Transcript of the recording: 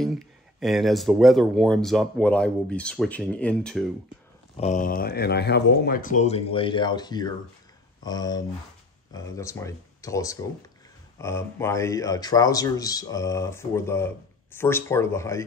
And as the weather warms up, what I will be switching into. And I have all my clothing laid out here. That's my telescope. My trousers for the first part of the hike.